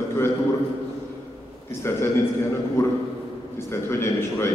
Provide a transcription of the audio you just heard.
Nagykövet úr, tisztelt Lednicki elnök úr, tisztelt Hölgyeim és Uraim!